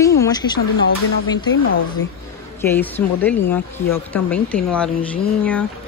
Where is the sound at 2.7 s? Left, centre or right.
Centre.